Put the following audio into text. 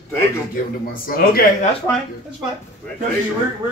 Take them. Give them to my son. Okay, that's fine. That's fine. Trust me, we're